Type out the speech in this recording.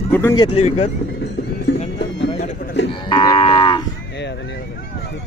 कुठून घेतली विकत?